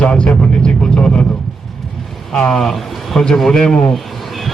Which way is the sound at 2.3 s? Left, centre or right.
Left.